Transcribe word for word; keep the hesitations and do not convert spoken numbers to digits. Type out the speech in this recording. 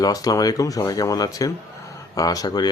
Hello, আসসালামু আলাইকুম, সবাই কেমন আছেন? আশা করি।